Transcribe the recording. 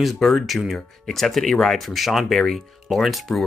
Byrd Jr. accepted a ride from Sean Berry, Lawrence Brewer,